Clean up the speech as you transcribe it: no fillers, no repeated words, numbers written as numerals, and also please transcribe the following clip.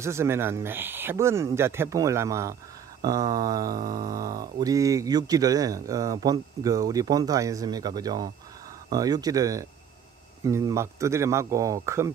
없었으면은 매번 이제 태풍을 아마 우리 육지를 우리 본토 아니었습니까, 그죠? 육지를 막 두드려 맞고 큰.